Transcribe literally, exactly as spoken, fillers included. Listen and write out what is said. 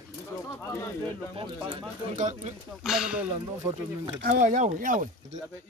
Awa yaw yaw.